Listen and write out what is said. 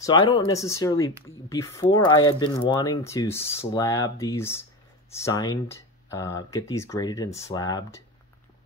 So I don't necessarily, before I had been wanting to slab these signed, get these graded and slabbed.